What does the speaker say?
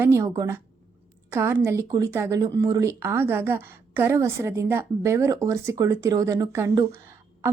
ಬನ್ನಿ ಹೋಗೋಣ. ಕಾರ್ನಲ್ಲಿ ಕುಳಿತಾಗಲೂ ಮುರಳಿ ಆಗಾಗ ಕರವಸ್ತ್ರದಿಂದ ಬೆವರು ಒರೆಸಿಕೊಳ್ಳುತ್ತಿರುವುದನ್ನು ಕಂಡು.